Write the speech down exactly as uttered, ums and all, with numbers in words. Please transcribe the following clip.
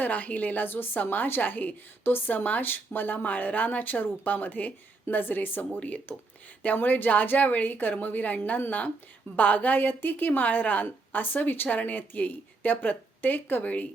राहिलेला जो समाज आहे तो समाज मला माळरानाच्या रूपामध्ये नजरेसमोर येतो. त्यामुळे ज्या ज्या वेळी कर्मवीर अण्णांना बागायती की माळरान असं विचारण्यात येई, त्या प्रत्येक वेळी.